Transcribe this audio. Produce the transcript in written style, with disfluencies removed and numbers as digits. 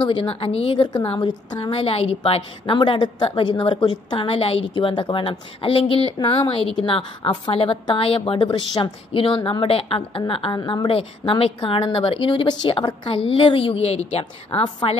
വരുന്ന അനേകർക്ക് നാം ഒരു തണലായിരിക്കാൻ, നമ്മുടെ അടുത്ത് വരുന്നവർക്കൊരു തണലായിരിക്കുവാൻ തക്കവണ്ണം, അല്ലെങ്കിൽ നാം ആയിരിക്കുന്ന ആ ഫലവത്തായ വടുവൃക്ഷം, നമ്മെ കാണുന്നവർ ഒരു പക്ഷേ അവർ കല്ലെറിയുകയായിരിക്കാം. ആ ഫലം.